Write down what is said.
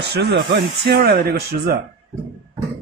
石子和你切出来的这个石子。